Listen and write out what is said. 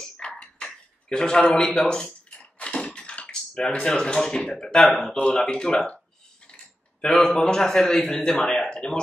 Que esos arbolitos realmente los tenemos que interpretar, como todo en la pintura. Pero los podemos hacer de diferente manera. Tenemos